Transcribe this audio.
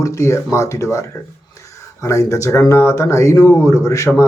மூர்த்தியை மாற்றிடுவார்கள். ஆனால் இந்த ஜெகநாதன் 500 வருஷமாக